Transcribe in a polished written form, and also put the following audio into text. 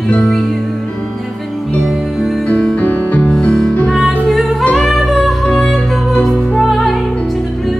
You never knew. Have you ever heard the wolf cry to the blue?